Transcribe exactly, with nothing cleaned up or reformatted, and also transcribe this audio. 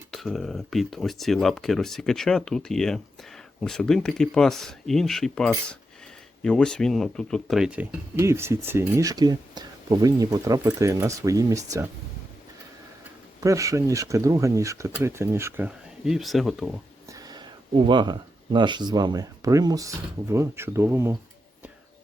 Під ось ці лапки розсікача тут є ось один такий паз, інший паз, і ось він отут от третій. І всі ці ніжки повинні потрапити на свої місця. Перша ніжка, друга ніжка, третя ніжка, і все готово. Увага! Наш з вами примус в чудовому.